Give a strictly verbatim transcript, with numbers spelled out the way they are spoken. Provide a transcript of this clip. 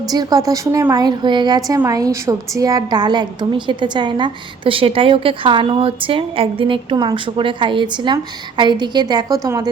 সবজির কথা শুনে মায়ের হয়ে গেছে। মাই সবজি আর ডাল একদমই খেতে চায় না, তো সেটাই ওকে খাওয়ানো হচ্ছে। একদিন একটু মাংস করে খাইয়েছিলাম। আর এদিকে দেখো তোমাদের।